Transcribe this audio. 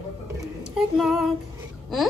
Eggnog.